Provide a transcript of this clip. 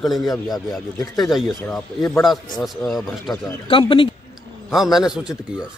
निकलेंगे अभी आगे आगे, देखते जाइए सर आप, ये बड़ा भ्रष्टाचार है। कंपनी। हाँ, मैंने सूचित किया।